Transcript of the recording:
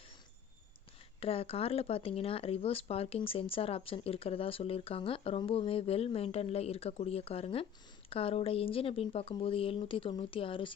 காரில் பார்த்தீங்கன்னா reverse parking sensor option இருக்கிறதா சொல்லியிருக்காங்க. ரொம்பவுமே வெல் மெயின்டெனில் இருக்கக்கூடிய காருங்க. காரோட என்ஜின் அப்படின்னு பார்க்கும்போது 796.